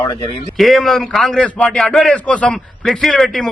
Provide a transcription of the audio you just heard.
జరిగింది. కేవలం Congress party advertise కోసం ఫ్లెక్సీలు పెట్టి.